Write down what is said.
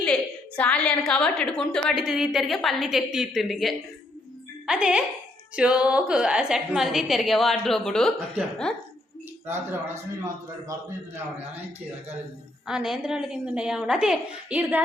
ಸಾಲ್ಯನ್ ಕವಟಡು ಕುಂಟು ಮಡಿತು ತೆರಿಗೆ ಪಲ್ಲಿ ತೆತ್ತಿ ಇತ್ತುಂಡಿಗೆ. ಅದೇ ಶೋಕು ಸೆಟ್ ಮಲ್ದಿ ತೆರಿಗೆ ವಾರ್ಡ್ರೋಬುಡು. ರಾತ್ರಿ ಒಣಸ್ಮಿ ಮಾತ್ರ ಬರ್ದಿದ್ದು. ಆ ನೇಂದ್ರಾಳಿ ತಿಂದುಂಡ ಯಾವ ಅದೇ ಇರ್ದ.